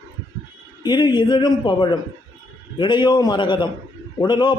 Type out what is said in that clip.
இரு இதழும் பவழம், இடையோ மரகதம், உடலோ.